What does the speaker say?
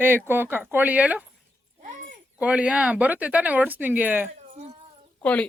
ಏ ಕೋಕ ಕೋಳಿ ಹೇಳು. ಕೋಳಿ. ಹಾಂ, ಬರುತ್ತೆ ತಾನೇ ಓಡಿಸ್ ನಿಂಗೆ ಕೋಳಿ.